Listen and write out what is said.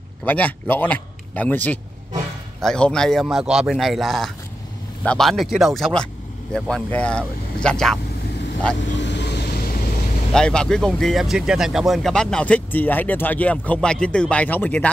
Các bác nhá, lỗ này, đang nguyên si. Đấy, hôm nay em qua bên này là đã bán được chiếc đầu xong rồi. Để còn cái gian chào. Đấy. Đây, và cuối cùng thì em xin chân thành cảm ơn các bác nào thích thì hãy điện thoại cho em 0394 36 198.